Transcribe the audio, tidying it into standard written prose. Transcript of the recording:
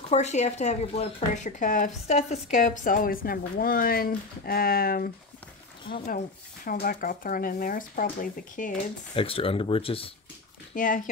Of course, you have to have your blood pressure cuff. Stethoscope's always number one. I don't know how that got thrown in there. It's probably the kids. Extra underbritches? Yeah, you